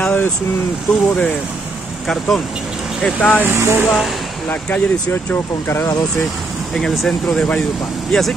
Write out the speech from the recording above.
Es un tubo de cartón. Está en toda la calle 18 con carrera 12 en el centro de Valledupar. Y así.